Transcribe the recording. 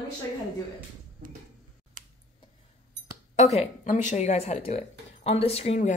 Let me show you how to do it. Okay, let me show you guys how to do it. On this screen, we have